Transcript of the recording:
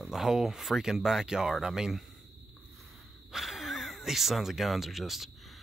The whole freaking backyard. I mean, these sons of guns are just